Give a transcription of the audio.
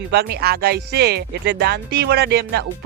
વિભાગની આગાહી છે. એટલે દાંતીવાડા ડેમના.